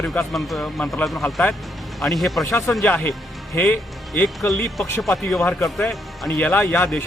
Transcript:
विकास मंत्रालयातून हलतायत आणि हे प्रशासन जे आहे हे एककल्ली पक्षपाती व्यवहार करतंय आणि याला या देशात.